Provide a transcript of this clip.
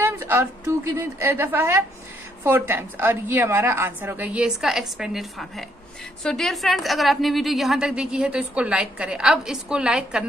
Times और 2 कितनी दफा है, 4 टाइम्स, और ये हमारा आंसर होगा। ये इसका एक्सपेंडेड फॉर्म है। So dear friends, अगर आपने वीडियो यहाँ तक देखी है तो इसको लाइक करें। अब इसको लाइक करना।